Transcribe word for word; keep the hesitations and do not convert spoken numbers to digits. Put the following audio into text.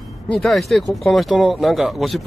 に対してこ、この人のなんかゴシップ。